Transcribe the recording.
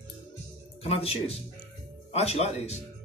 Can I have the shoes? I actually like these.